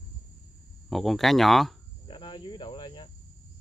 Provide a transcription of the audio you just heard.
Một con cá nhỏ. Cá nó dưới đậu đây nha.